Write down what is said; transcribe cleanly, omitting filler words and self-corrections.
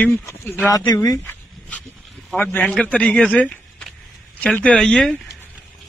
डराती हुई बहुत भयंकर तरीके से चलते रहिए।